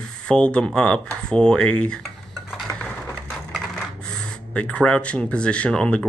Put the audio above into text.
Fold them up for a crouching position on the